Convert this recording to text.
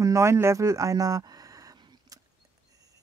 Neuen Level einer